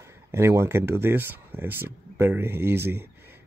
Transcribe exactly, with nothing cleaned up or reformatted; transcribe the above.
Anyone can do this. It's very easy.